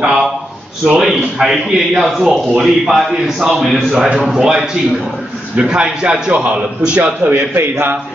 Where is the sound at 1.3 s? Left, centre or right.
Centre.